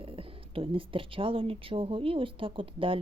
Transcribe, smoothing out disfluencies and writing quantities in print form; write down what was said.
той не стирчало нічого. І ось так от далі.